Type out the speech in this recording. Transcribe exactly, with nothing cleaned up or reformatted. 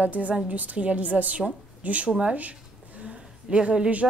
La désindustrialisation, du chômage. Les, les jeunes.